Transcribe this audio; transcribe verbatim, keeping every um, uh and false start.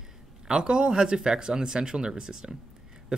Alcohol has effects on the central nervous system. The